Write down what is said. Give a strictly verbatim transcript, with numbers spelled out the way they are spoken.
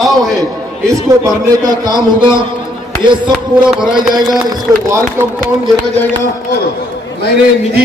है, इसको भरने का काम होगा। ये सब पूरा भरा जाएगा, इसको वॉल कंपाउंड घेरा जाएगा और मैंने निधि।